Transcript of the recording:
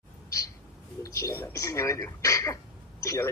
Sinyal aja. Sinyal.